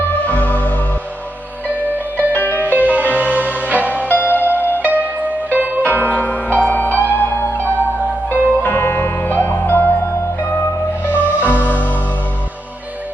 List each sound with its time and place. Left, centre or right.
0.1 s music: centre
1.6 s music: right
2.3 s music: left
2.6 s music: centre
4.1 s music: left
4.8 s music: centre
6.1 s music: centre
11.0 s music: left